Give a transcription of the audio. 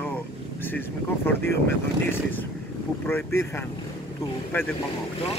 Το σεισμικό φορτίο με δονήσεις που προϋπήρχαν του 5,8.